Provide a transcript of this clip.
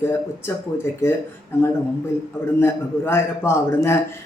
ഉച്ചപൂജയ്ക്ക് ഞങ്ങളുടെ മുമ്പിൽ അവിടുന്ന് ഗുരുവായൂരപ്പ അവിടുന്ന്.